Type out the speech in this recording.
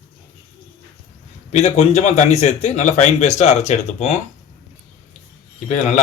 இப்போ இதை கொஞ்சமாக தண்ணி சேர்த்து நல்லா ஃபைன் பேஸ்ட்டாக அரைச்சி எடுத்துப்போம். இப்போ இதை நல்லா